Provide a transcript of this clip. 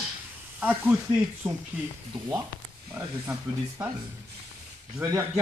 À côté de son pied droit. Voilà, je laisse un peu d'espace. Je vais aller regarder.